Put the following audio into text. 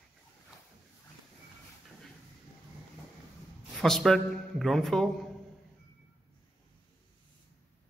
First bed, ground floor.